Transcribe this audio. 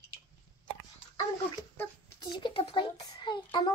I'm gonna go get the. Did you get the plates? Emma?